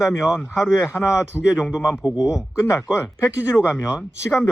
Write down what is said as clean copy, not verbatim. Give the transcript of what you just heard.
다면 하루에 하나 두 개 정도만 보고 끝날걸. 패키지로 가면 시간.